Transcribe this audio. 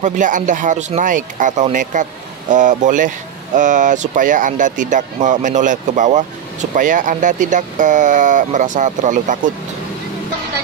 Apabila Anda harus naik atau nekat, boleh supaya Anda tidak menoleh ke bawah, supaya Anda tidak merasa terlalu takut.